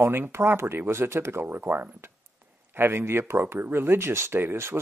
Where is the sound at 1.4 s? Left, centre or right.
Right.